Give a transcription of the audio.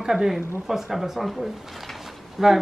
Acabei ainda. Posso acabar só uma coisa? Vai.